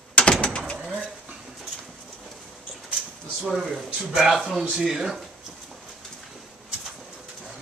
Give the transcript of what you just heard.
All right. This way we have two bathrooms here.